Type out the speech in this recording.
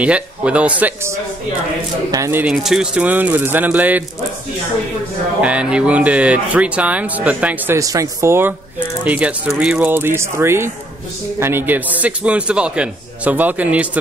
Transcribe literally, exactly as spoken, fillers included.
He hit with all six, and needing twos to wound with his Venom Blade. And he wounded three times, but thanks to his strength four, he gets to re-roll these three, and he gives six wounds to Vulcan. So Vulcan needs to